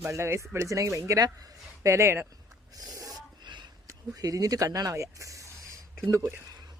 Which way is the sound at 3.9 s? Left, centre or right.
Right.